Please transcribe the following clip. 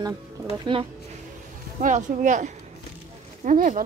Put it back in there. What else have we got? Now they have